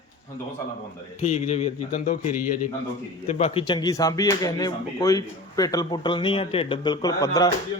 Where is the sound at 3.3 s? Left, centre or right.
Left.